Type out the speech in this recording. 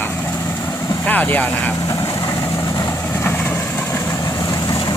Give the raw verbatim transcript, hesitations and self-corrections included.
ข้าวเดียวนะครับ